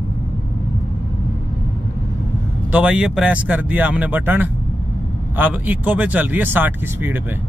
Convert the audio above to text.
तो भाई ये प्रेस कर दिया हमने बटन, अब इको पे चल रही है 60 की स्पीड पे।